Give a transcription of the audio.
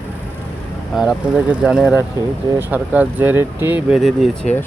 আর আপনাদেরকে জানিয়ে রাখি যে সরকার যে রেটটি বেঁধে দিয়েছে।